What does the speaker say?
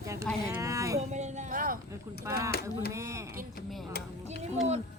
จ้าคุณยาย คุณป้าคุณแม่ คุณแม่เนาะ กินให้หมด.